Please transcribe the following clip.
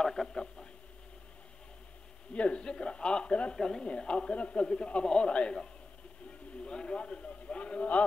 हरकत करता है। यह जिक्र आखिरत का नहीं है, आखिरत का जिक्र अब और आएगा।